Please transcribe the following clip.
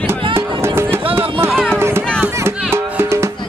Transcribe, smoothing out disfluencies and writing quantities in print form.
Все нормально.